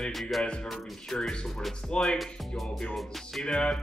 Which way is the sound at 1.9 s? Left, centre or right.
Left.